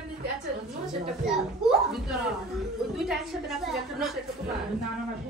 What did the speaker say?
আচ্ছা, দুইটা একসাথে রাখছি, একটা তোমার। না না।